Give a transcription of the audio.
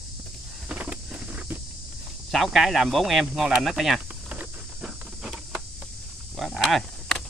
6 cái làm 4 em, ngon lành đó cả nhà. Quá đã rồi.